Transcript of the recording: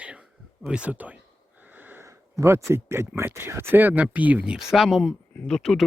Висотою. 25 метрів. Це на півдні. В самому, ну тут.